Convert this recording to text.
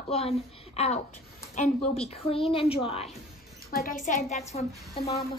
Run out and will be clean and dry. Like I said, that's from the Mama.